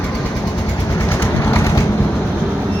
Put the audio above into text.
(no speech)